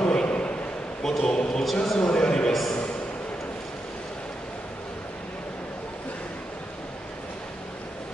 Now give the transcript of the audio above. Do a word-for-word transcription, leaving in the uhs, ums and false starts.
元栃東であります。